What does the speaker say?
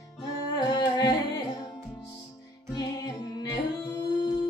A house in New